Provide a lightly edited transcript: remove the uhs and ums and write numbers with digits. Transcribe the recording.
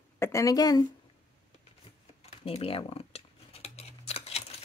But then again, maybe I won't.